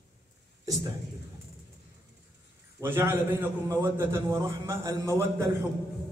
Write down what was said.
استعد لله. وجعل بينكم مودة ورحمة. المودة الحب.